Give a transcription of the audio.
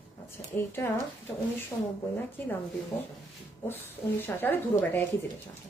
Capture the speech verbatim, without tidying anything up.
আচ্ছা, এইটা এটা উনিশশো নব্বই না? কি দাম দিব? উনিশশো আশি। আরে ধুরো বেটা, একই জিনিস। আচ্ছা।